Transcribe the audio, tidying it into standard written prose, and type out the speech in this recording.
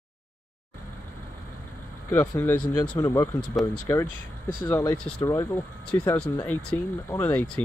Good afternoon, ladies and gentlemen, and welcome to Bowens Garage. This is our latest arrival, 2018 on an 18.